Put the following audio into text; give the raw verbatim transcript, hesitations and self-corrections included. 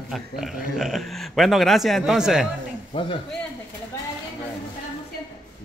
Bueno, gracias entonces. Pasa. Cuídense, que les vaya bien, nos esperamos siempre.